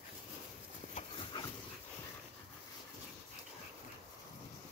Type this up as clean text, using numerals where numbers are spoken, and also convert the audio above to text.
(no speech)